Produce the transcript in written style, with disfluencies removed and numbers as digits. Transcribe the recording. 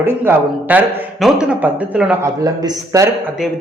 దృఢంగా ఉంటారు. నూతన పద్ధతులను అవలంబిస్తారు. అదేవిధంగా.